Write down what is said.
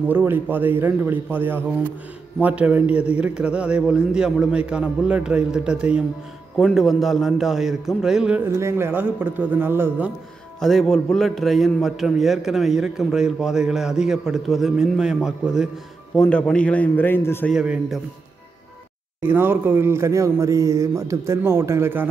ஒரு வழி பாதை இரண்டு வழி பாதையாகவும் மாற்ற வேண்டியது இருக்கிறது. அதேபோல் இந்தியா முழுமைக்கான புல்லட் ரயில் திட்டத்தையும் கொண்டு வந்தால் நன்றாக இருக்கும். ரயில் நிலையங்களை அழகுபடுத்துவது நல்லது தான். அதேபோல் புல்லட் ரயில் மற்றும் ஏற்கனவே இருக்கும் ரயில் பாதைகளை அதிகப்படுத்துவது, மின்மயமாக்குவது போன்ற பணிகளையும் விரைந்து செய்ய வேண்டும். நாகர்கோவில், கன்னியாகுமரி மற்றும் தென் மாவட்டங்களுக்கான.